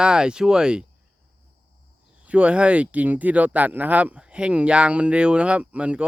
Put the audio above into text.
ได้ช่วยให้กิ่งที่เราตัดนะครับแห้งยางมันเร็วนะครับ มันก็